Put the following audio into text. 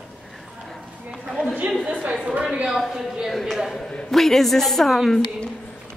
Well, the gym's this way, so we're gonna go to the gym and get a. Wait, is this?